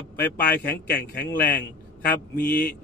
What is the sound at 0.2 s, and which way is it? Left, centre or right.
A man's voice, centre.